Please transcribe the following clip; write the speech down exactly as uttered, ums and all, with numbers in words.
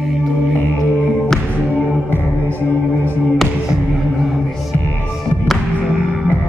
Tuli, tuli, vesi, aga vesi, vesi, vesi, aga vesi, vesi.